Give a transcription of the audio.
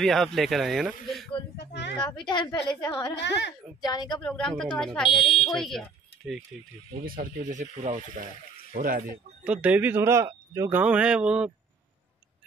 भी आप लेकर आए हैं ना? बिल्कुल, काफी टाइम पहले से हमारा जाने का प्रोग्राम था, तो आज फाइनली हो ही गया। ठीक ठीक ठीक। वो भी सड़क की वजह से पूरा हो चुका है, हो रहा है। तो देवीधुरा जो गांव है वो।